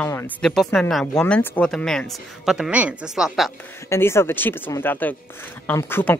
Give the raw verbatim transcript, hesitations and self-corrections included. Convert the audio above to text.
Ones. They're both ninety-nine, women's or the men's. But the men's is locked up. And these are the cheapest ones out the um, coupon.